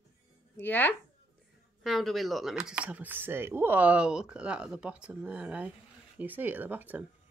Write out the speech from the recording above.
Yeah? How do we look? Let me just have a see. Whoa, look at that at the bottom there, eh? You see it at the bottom?